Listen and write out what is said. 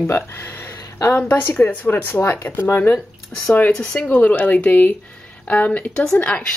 But basically that's what it's like at the moment. So it's a single little LED. It doesn't actually